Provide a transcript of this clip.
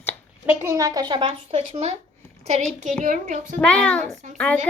Bekleyin arkadaşlar, ben şu saçımı tarayıp geliyorum, yoksa taramazsam size.